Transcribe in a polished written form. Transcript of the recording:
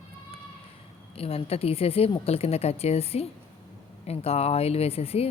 ఇవంతా తీసేసి ముక్కల కింద కట్ చేసి ఇంకా ఆయిల్ వేసేసి.